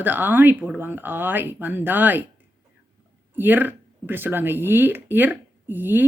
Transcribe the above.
ஆய் போடுவாங்க. ஆய் வந்தாய், இர் இப்படி சொல்லுவாங்க. ஈர் இர் ஈ.